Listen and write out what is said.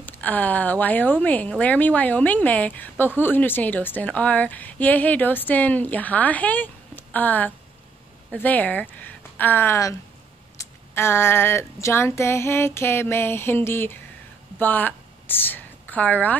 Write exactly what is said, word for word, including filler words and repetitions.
Wyoming, Laramie, Wyoming में बहुत हिंदुस्तानी दोस्तन और ये है दोस्तन यहाँ है, uh, there, uh, uh, जानते हैं कि मैं हिंदी बात कर रहा।